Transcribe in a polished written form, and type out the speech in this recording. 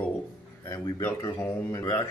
And we built her home, and